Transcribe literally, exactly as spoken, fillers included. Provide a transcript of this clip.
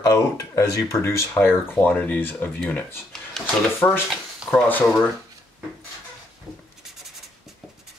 Out as you produce higher quantities of units. So the first crossover.